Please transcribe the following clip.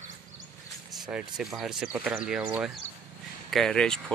Side से बाहर से पतरा लिया हुआ है। कैरेज।